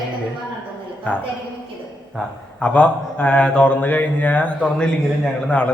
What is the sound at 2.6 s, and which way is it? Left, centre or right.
Speech, centre.